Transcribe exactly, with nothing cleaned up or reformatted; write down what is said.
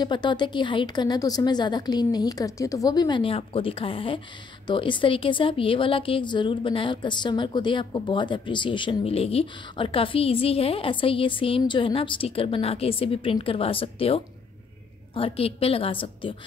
पता होता है कि हाइड करना है तो उसे मैं ज़्यादा क्लीन नहीं करती हूँ, तो वो भी मैंने आपको दिखाया है। तो इस तरीके से आप ये वाला केक ज़रूर बनाएं और कस्टमर को दें, आपको बहुत अप्रिसिएशन मिलेगी और काफ़ी इजी है। ऐसा ये सेम जो है ना आप स्टिकर बना के इसे भी प्रिंट करवा सकते हो और केक पे लगा सकते हो।